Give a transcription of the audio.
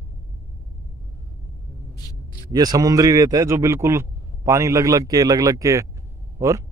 ये समुद्री रेत है जो बिल्कुल पानी लग लग के और।